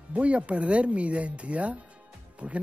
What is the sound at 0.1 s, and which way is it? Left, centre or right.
Speech, right.